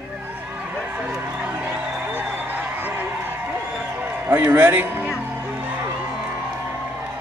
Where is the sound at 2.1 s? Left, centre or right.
Right.